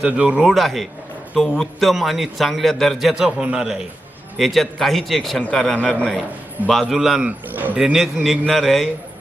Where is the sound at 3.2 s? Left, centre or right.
Centre.